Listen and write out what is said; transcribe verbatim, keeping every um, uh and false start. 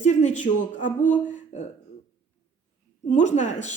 Сірничок або можна.